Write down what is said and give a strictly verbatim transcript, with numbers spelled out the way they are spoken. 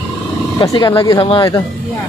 Kasihkan lagi sama itu. Iya.